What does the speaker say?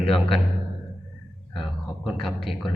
เรื่องกัน ขอบคุณครับที่กด